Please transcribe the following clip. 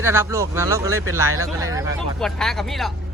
ระดับโลกนะเราก็เลยเป็นไรแล้วก็เลยไปพักผ่อน ปวดขากับมี่แล้ว